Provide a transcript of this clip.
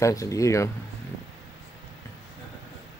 San Diego.